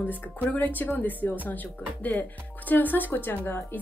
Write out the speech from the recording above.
うんですけど、これぐらい違うんですよ、3色。で、こちらはさしこちゃんが以